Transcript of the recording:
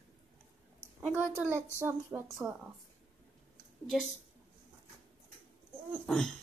I'm going to let some sweat fall off. Just.